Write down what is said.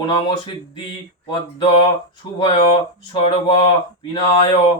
নম সিদ্ধি পদ্ম শুভয় সর্ব বিনায়।